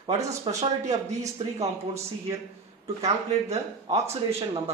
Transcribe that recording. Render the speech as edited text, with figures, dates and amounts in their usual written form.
What is the speciality of these three compounds? See here, to calculate the oxidation number.